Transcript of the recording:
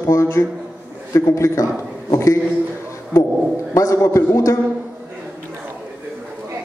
Pode ter complicado, ok? Bom, mais alguma pergunta?